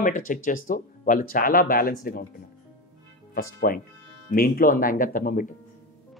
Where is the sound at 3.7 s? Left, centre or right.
Left.